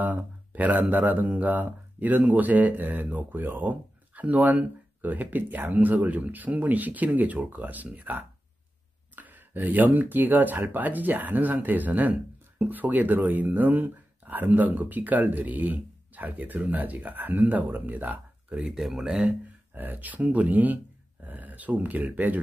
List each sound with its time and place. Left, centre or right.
0.0 s speech: right
18.9 s speech: centre
19.7 s speech: right